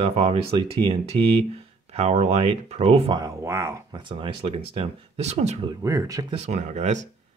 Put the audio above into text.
Obviously, TNT, PowerLite, Profile. Wow, that's a nice looking stem. This one's really weird. Check this one out, guys.